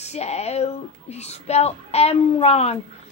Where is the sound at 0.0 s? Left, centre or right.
Left.